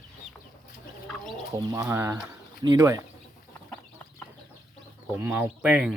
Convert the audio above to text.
ผมเอานี่ด้วย ผมเอาแป้ง